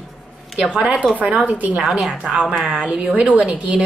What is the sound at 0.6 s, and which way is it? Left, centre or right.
Speech, centre.